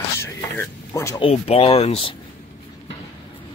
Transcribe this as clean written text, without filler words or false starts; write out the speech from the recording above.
I'll show you here. A bunch of old barns.